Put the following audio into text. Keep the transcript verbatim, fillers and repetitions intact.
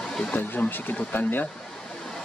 Kita zoom sikit hutan dia.